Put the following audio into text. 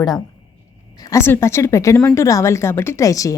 కూడా. అసలు పచ్చడి పెట్టడం అంటూ రావాలి కాబట్టి ట్రై చేయండి.